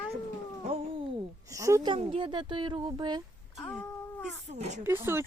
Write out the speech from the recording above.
Ау, Що там діда той робить? Пісочок. Пісочок.